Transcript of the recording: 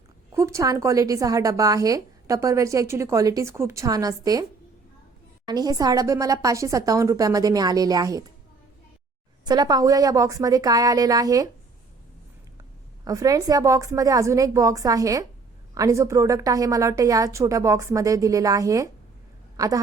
खूप छान क्वालिटीचा हा डबा आहे. टपरवेअरची ॲक्च्युली क्वालिटीज खूप छान असते आणि हे सहा डबे मला 557 रुपयामध्ये मिळालेले आहेत. चला पाहूया या बॉक्समध्ये काय आलेलं आहे. फ्रेंड्स, या बॉक्समध्ये अजून एक बॉक्स आहे आणि जो प्रोडक्ट आहे, मला वाटतं या छोट्या बॉक्समध्ये दिलेला आहे. आता.